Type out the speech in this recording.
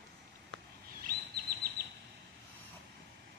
(no speech)